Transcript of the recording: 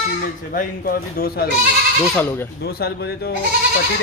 Female से भाई इनको अभी 2 साल हो गए। 2 साल हो गया। 2 साल बोले तो पति।